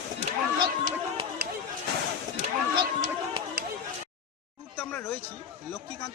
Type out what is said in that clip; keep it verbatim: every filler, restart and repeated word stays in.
মুহূর্তে আমরা রয়েছি লক্ষ্মীকান্ত।